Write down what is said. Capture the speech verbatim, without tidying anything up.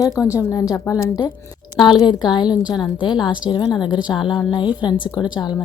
కొంచెం నేను చెప్పాలంటే నాలుగైదు కాయలు ఉంచాను అంతే. లాస్ట్ ఇయర్ నా దగ్గర చాలా ఉన్నాయి, ఫ్రెండ్స్ కూడా చాలా.